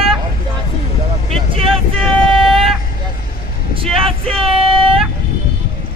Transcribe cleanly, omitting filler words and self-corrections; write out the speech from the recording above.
85, 86।